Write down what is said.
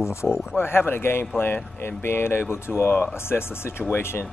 Moving forward? Well, having a game plan and being able to assess the situation.